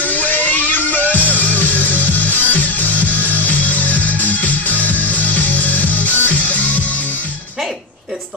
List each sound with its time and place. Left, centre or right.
0.0 s music: left